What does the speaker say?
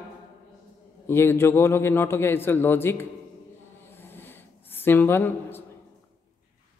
ये जो गोल हो गया नॉट हो गया, इसे लॉजिक सिंबल।